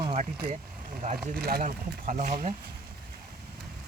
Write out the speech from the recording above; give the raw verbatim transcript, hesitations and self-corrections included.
মাটিতে গাছ যদি লাগান খুব ভালো হবে।